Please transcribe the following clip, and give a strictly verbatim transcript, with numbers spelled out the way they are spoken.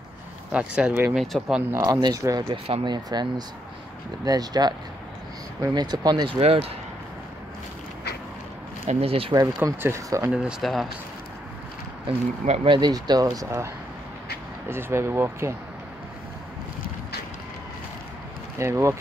Like I said, we meet up on, on this road with family and friends. There's Jack. We meet up on this road, and this is where we come to for Under the Stars. And where, where these doors are, this is where we walk in. Yeah, we walk